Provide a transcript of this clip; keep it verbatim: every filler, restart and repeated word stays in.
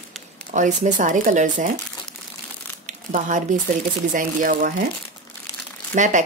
और इसमें सारे कलर्स हैं। बाहर भी इस तरीके से डिजाइन दिया हुआ है। मैं।